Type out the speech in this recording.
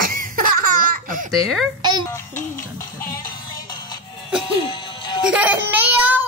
Up there?